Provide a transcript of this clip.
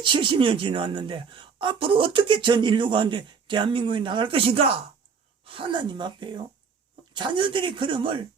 70년 지났는데 앞으로 어떻게 전 인류 가운데 대한민국이 나갈 것인가? 하나님 앞에요. 자녀들의 걸음을.